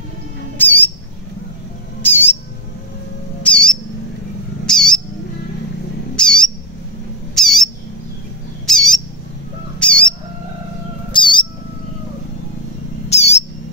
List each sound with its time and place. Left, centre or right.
0.6 s squawk: centre
2.0 s squawk: centre
3.4 s bird: centre
4.6 s owl: centre
6.1 s cat: centre
7.3 s bird: centre
8.6 s squawk: centre
9.8 s bird: centre
11.1 s cat: centre
13.1 s bird: left